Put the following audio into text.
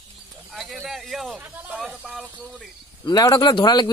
না, ওটা গুলো ধরা লাগবে।